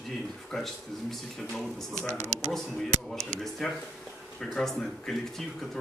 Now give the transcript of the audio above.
День в качестве заместителя главы по социальным вопросам, и я в ваших гостях. Прекрасный коллектив, который